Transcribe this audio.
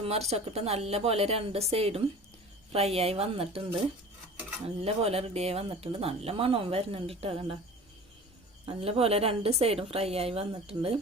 മറിച്ചൊക്കെ ഇട്ട് നല്ല പോലെ രണ്ട് സൈഡും ഫ്രൈ ആയി വന്നിട്ടുണ്ട്. നല്ല പോലെ റെഡിയായി വന്നിട്ടുണ്ട്. നല്ല മണവും വരുന്നുണ്ട് കേട്ടോ. കണ്ട, നല്ല പോലെ രണ്ട് സൈഡും ഫ്രൈ ആയി വന്നിട്ടുണ്ട്.